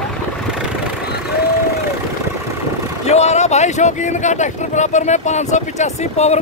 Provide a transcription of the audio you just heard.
यो आ रहा भाई शौकीन का ट्रैक्टर बराबर में 585 पावर।